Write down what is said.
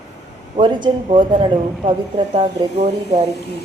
Orijen బోధనలు పవిత్రత Gregory గారికి.